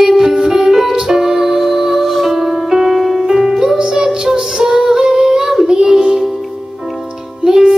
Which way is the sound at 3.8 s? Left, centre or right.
Right.